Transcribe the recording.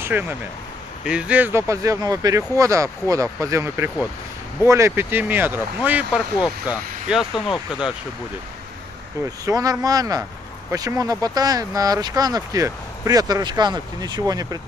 Машинами. И здесь до подземного перехода, входа в подземный переход, более 5 метров. Ну и парковка, и остановка дальше будет. То есть все нормально. Почему на Рышкановке, пред Рышкановке ничего не